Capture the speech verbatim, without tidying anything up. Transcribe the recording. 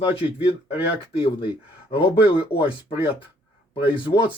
Значить, він реактивний. Робили ось предпроизводство.